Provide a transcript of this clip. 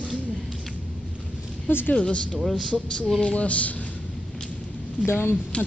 Let's go to this door. This looks a little less dumb. I